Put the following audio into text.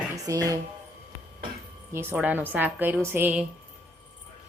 છે. ઘીસોડાનું શાક કર્યું છે.